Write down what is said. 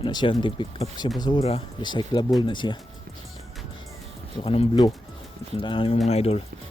Na siya, pick up siya basura, recyclable na siya. So kanang blue. Punta na nimo, mga idol.